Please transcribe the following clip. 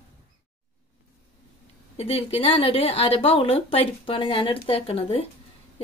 ഇതിലേക്ക് ഞാനൊരു അര ബൗള് പരിപ്പാണ് ഞാൻ എടുത്തേക്കണത്.